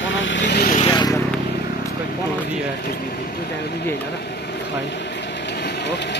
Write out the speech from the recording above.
पनौती दिन हो क्या आज। पनौती दिदी। त्यहाँको दिदी होइन र? खै। हो।